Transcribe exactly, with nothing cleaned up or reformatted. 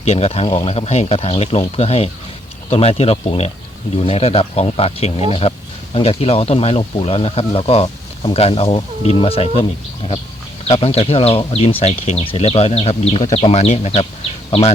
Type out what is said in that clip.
เปลี่ยนกระถางออกนะครับ ให้กระถางเล็กลงเพื่อให้ ต้นไม้ที่เราปลูกเนี่ยอยู่ในระดับของปากเข่งเนี่ยนะครับ หลังจากที่เราเอาต้นไม้ลงปลูกแล้วนะครับ เราก็ทำการเอาดินมาใส่เพิ่มอีกนะครับครับหลังจากที่เราเอาดินใส่เข่งเสร็จเรียบร้อยแล้วนะครับ ดินก็จะประมาณนี้นะครับ ประมาณ